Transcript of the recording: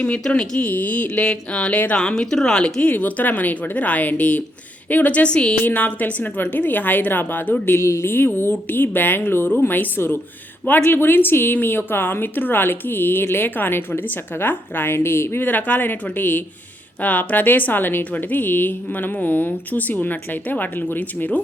మిత్రునికి లేదా మిత్రురాలికి ఉత్తరం అనేటువంటిది రాయండి. ఇక్కడ వచ్చేసి నాకు తెలిసినటువంటిది హైదరాబాదు, ఢిల్లీ, ఊటీ, బెంగళూరు, మైసూరు వాటి గురించి మీ యొక్క మిత్రురాలికి లేఖ అనేటువంటిది చక్కగా రాయండి. వివిధ రకాలైనటువంటి ప్రదేశాలు అనేటువంటిది మనము చూసి ఉన్నట్లయితే వాటి గురించి మీరు.